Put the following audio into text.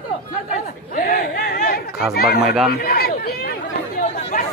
Khasbag Maidan.